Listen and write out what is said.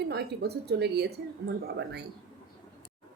9টি বছর চলে গিয়েছে, আমার বাবা নাই।